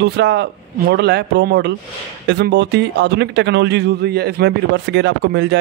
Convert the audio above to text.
दूसरा मॉडल है pro model, इसमें बहुत ही आधुनिक टेक्नोलॉजी यूज़ हुई है। इसमें भी रिवर्स गियर आपको मिल जाएगा।